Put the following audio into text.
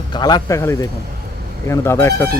কালারটা খালি দেখুন। এখানে দাদা একটা।